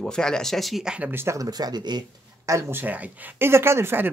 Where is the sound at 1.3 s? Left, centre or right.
Right.